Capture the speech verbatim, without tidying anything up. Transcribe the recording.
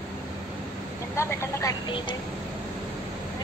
എന്താ പെട്ടെന്ന് കട്ട് ചെയ്ത്?